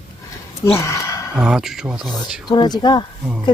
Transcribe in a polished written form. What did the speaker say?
이야. 아주 좋아, 도라지. 도라지가.